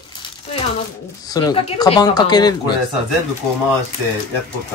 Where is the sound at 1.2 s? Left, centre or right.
Centre.